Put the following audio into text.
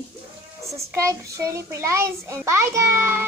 Subscribe Shirley Pelaez and bye guys!